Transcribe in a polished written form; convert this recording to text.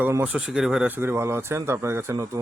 সকল মৎস্য শিকারী ভাইরা আশা করি ভালো আছেন। তো আপনার কাছে নতুন।